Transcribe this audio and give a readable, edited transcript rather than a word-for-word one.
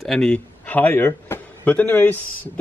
any higher. But anyways,